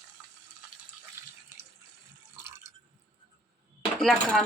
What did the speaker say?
ఇలా.